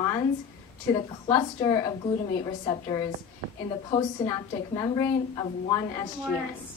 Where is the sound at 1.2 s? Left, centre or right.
Left.